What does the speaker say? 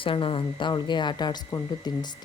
ಅಂತ ಅವಳಿಗೆ ಆಟ ಆಡಿಸ್ಕೊಂಡು ತಿನ್ನಿಸ್ತೀನಿ.